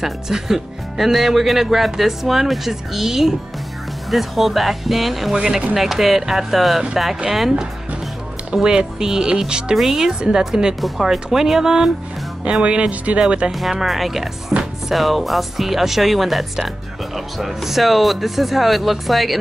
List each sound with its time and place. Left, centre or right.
0.0 s speech: centre
8.6 s speech: centre
9.8 s speech: centre
12.4 s speech: right
13.5 s speech: centre